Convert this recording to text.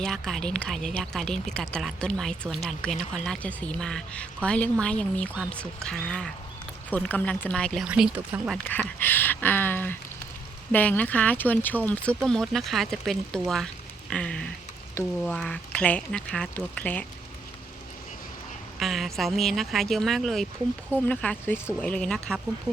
ยาการ์เด้นค่ะยายาการ์เด้นพิกัดตลาดต้นไม้สวนด่านเกวียนนครราชสีมา ขอให้เลี้ยงไม้ยังมีความสุขค่ะ ฝนกำลังจะมาอีกแล้ววันนี้ตกทั้งวันค่ะ แบ่งนะคะชวนชมซุปเปอร์มดนะคะ จะเป็นตัว แคละนะคะ ตัวแคละ เสาเมนนะคะ เยอะมากเลยพุ่มๆนะคะ สวยๆเลยนะคะ พุ่มๆ